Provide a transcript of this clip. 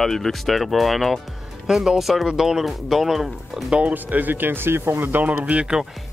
It looks terrible, I know. And those are the donor doors, as you can see from the donor vehicle.